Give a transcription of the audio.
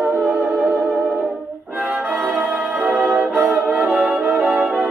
(no speech)